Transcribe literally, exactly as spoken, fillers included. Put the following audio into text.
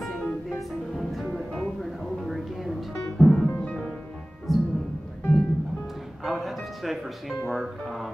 This and going through it over and over again until you're comfortable with it is really important. I would have to say for scene work, um,